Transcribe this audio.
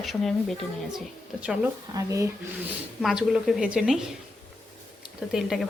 একসঙ্গে আমি বেটে নিয়েছি। তো চলো আগে মাছগুলোকে ভেজে নিই। তো তেলটাকে।